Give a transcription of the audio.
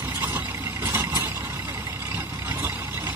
(no speech)